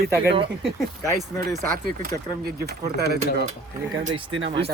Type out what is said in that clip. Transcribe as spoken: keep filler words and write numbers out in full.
Guys ನೋಡಿ, Satwik ಚಕ್ರಮ್ಗೆ gift ಕೊಡ್ತಾ ಇರೋದು ಇದು. ಯಾಕಂದ್ರೆ ಇಷ್ಟು ದಿನ.